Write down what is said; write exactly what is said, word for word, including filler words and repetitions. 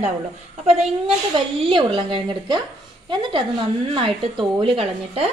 ഉണ്ടാവുള്ളൂ. അപ്പോൾ അത് ഇങ്ങനത്തെ വലിയ ഉരുളൻകിഴങ്ങ് എടുക്കുക. എന്നിട്ടത് നന്നായിട്ട് തോല് കളഞ്ഞിട്ട്.